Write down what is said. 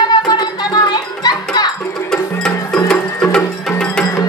のご覧たまえ。